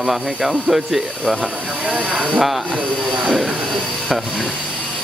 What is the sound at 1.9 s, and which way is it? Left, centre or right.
Speech, right.